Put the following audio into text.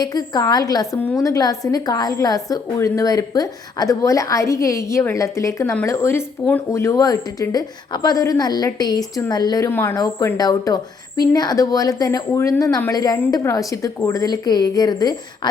കാൽ ഗ്ലാസ്, 3 ഗ്ലാസ്സിന് കാൽ ഗ്ലാസ് ഉഴുന്ന് പരിപ്പ്, അതുപോലെ അരി കഴുകിയ വെള്ളത്തിലേക്ക് നമ്മൾ ഒരു സ്പൂൺ ഉലുവ ഇട്ടിട്ടുണ്ട്. അപ്പോൾ അതൊരു നല്ല ടേസ്റ്റും നല്ലൊരു മണമൊക്കെ ഉണ്ടാവും കേട്ടോ. പിന്നെ അതുപോലെ തന്നെ ഉഴുന്ന് നമ്മൾ 2 പ്രാവശ്യത്തിൽ കൂടുതൽ കഴുകരുത്.